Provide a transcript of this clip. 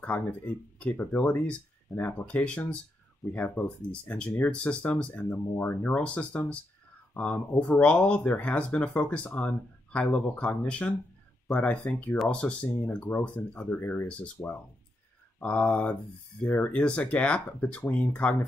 Cognitive capabilities and applications. We have both these engineered systems and the more neural systems. Overall, there has been a focus on high-level cognition, but I think you're also seeing a growth in other areas as well. There is a gap between cognitive